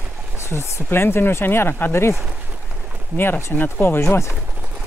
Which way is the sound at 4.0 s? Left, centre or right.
Left.